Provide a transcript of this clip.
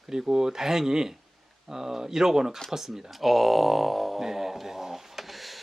그리고 다행히 1억 원을 갚았습니다. 네.